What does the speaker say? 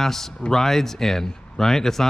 Rides in, right? It's not